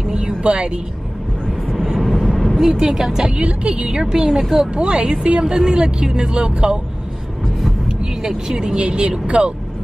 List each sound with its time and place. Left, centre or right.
0.1 s a sound: right
2.0 s vehicle: centre
2.6 s speech: centre
3.3 s a woman's voice: right
4.0 s speech: right
4.7 s a woman's voice: right
5.4 s speech: right
8.2 s speech: centre
8.5 s a woman's voice: right